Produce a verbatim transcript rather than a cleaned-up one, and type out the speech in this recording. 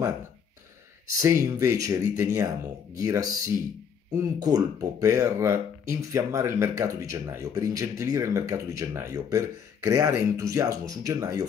Domanda. Se invece riteniamo Guirassy un colpo per infiammare il mercato di gennaio, per ingentilire il mercato di gennaio, per creare entusiasmo su gennaio,